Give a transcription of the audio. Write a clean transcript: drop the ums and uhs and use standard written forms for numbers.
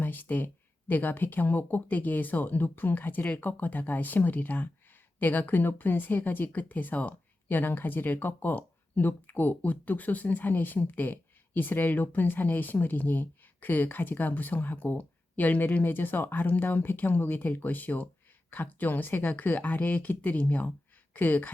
말씀하시되 내가 백향목 꼭대기에서 높은 가지를 꺾어다가 심으리라. 내가 그 높은 세 가지 끝에서 연한 가지를 꺾어 높고 우뚝 솟은 산에 심되 이스라엘 높은 산에 심으리니 그 가지가 무성하고 열매를 맺어서 아름다운 백향목이 될 것이요 각종 새가 그 아래에 깃들이며 그